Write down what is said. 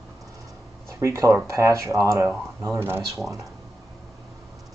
Three-color patch auto. Another nice one.